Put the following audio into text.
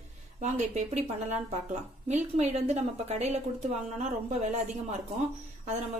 வாங்க இப்போ எப்படி பண்ணலாம்னு பார்க்கலாம். மில்க் மெய்டு வந்து நம்ம இப்போ கடையில் கொடுத்து வாங்கினோம்னா ரொம்ப விலை அதிகமாக இருக்கும். அதை நம்ம